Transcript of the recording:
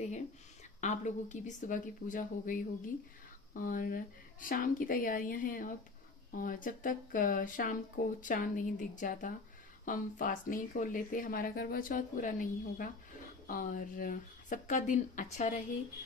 हैं। आप लोगों की भी सुबह की पूजा हो गई होगी और शाम की तैयारियां हैं अब। और जब तक शाम को चांद नहीं दिख जाता हम फास्ट नहीं खोल लेते, हमारा करवा चौथ पूरा नहीं होगा। और सबका दिन अच्छा रहे।